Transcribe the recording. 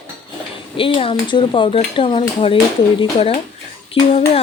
এই আমচুর পাউডারটা আমার ঘরেই তৈরি করা। কীভাবে?